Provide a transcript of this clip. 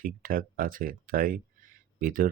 ঠিকঠাক আছে, তাই ভিতর।